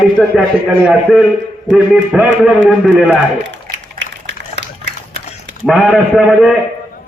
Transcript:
त्या ठिकाणी असेल, हे मी बोर्डवर लिहून दिलेलं आहे. महाराष्ट्रामध्ये.